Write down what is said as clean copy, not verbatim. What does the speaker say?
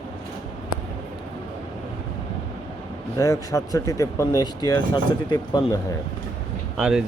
যাই হোক, 6753 STR 6753, হ্যাঁ। আর।